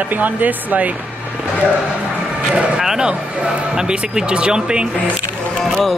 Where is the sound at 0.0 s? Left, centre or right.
Right.